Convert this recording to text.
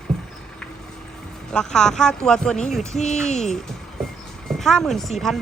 ราคาค่าตัวตัวนี้อยู่ที่ 54,000